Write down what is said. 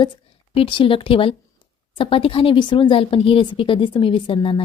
पीठ शिल्लक ठेवाल. चपाती खाणे विसरून जाल, पण ही रेसिपी कधीच तुम्ही विसरणार नाही.